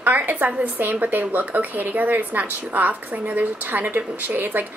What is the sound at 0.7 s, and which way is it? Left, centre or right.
A woman's voice, right.